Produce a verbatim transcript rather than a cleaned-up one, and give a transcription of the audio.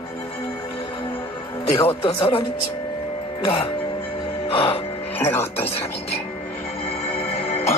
네가 어떤 사람인지. 나, 내가 어떤 사람인데?